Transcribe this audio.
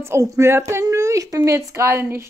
Auch mehr Bände. Ich bin mir jetzt gerade nicht